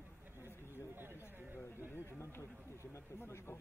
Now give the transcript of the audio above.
Est-ce que vous avez compris que c'était une balade de mots? J'ai même pas écouté, j'ai même pas.